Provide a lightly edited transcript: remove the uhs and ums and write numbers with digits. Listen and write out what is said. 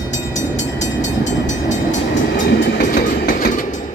(no speech)